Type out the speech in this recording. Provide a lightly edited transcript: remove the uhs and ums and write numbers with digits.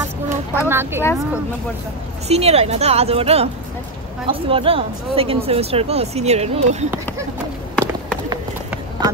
Class खोज्नुपर्छ। Senior होइन त आजबाट, अस्तिबाट second सेमेस्टरको सिनियरहरू।